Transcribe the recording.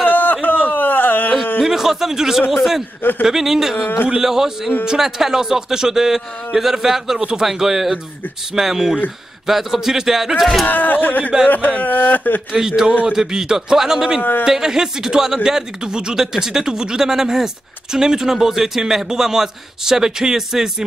نمی‌خواستم اینجوری شه محسن. ببین این گوله هاش، این چون از طلا ساخته شده یه ذره فرق داره با تفنگای معمول و خب تیرش در میاد. وای بر من، ای داد بیداد. خب الان ببین دقیقا حسی که تو الان، دردی که تو وجودت پیچیده تو وجود منم هست، چون نمی‌تونم بازی تیم محبوبمو از شبکه 3.